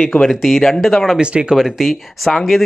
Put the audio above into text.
വരുത്തി, 2 തവണ മിസ്റ്റേക്ക് വരുത്തി, സാങ്കേതിക.